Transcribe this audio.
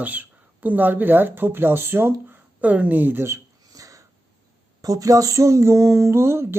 Bunlar birer popülasyon örneğidir. Popülasyon yoğunluğu.